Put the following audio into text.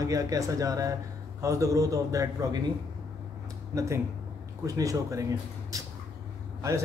गया, कैसा जा रहा है, how is the growth of that progeny, nothing, कुछ नहीं शो करेंगे। आयो।